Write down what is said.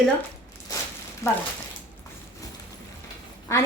बघा. आणि.